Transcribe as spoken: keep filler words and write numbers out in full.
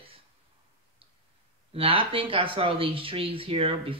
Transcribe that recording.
Now, I think I saw these trees here before.